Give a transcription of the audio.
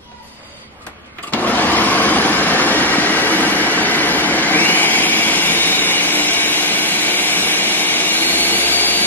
(no speech)